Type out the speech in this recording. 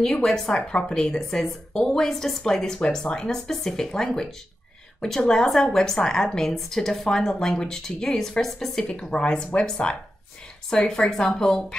New website property that says always display this website in a specific language, which allows our website admins to define the language to use for a specific Rise website. So for example,